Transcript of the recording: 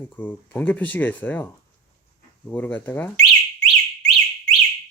그 번개 표시가 있어요. 이거를 갖다가.